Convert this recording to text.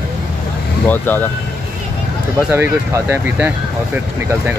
बहुत ज़्यादा। तो बस अभी कुछ खाते हैं पीते हैं और फिर निकलते हैं।